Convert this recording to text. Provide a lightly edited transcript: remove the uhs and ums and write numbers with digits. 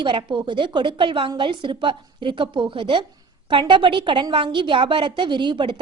வரப்போகுது. கொடுக்கல் வாங்கல் சிறப்பா இருக்க போகுது. கண்டபடி கடன் வாங்கி வியாபாரத்தை விரிவுபடுத்த.